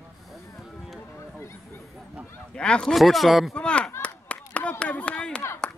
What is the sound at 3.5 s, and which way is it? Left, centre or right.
Chop, centre.